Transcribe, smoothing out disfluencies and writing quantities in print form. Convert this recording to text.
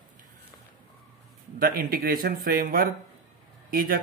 The integration framework is a